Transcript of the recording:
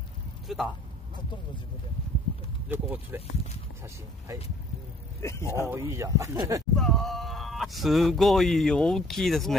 釣れた？撮っとるの自分で。じゃあここ釣れ。写真。はい。おー、いいじゃん。すごい大きいですね。